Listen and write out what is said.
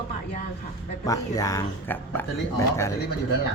ปะยางค่ะ ปะยางครับปะ แบตเตอรี่อ๋อแบตเตอรี่มันอยู่ด้านหลัง